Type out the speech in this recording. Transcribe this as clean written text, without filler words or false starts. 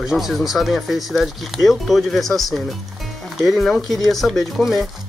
Gente, vocês não sabem a felicidade que eu tô de ver essa cena. Ele não queria saber de comer.